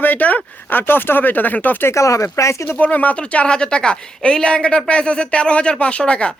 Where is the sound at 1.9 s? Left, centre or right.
Left.